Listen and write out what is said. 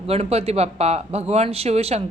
Ganpati Bappa, Bhagwan Shivshankar.